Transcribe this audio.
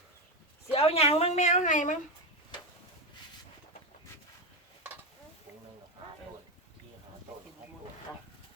สิเอาหยังมั่งแม่เอาให้มั่ง ถุงหนึ่งกับห้าต้นที่ห้าต้นหกต้น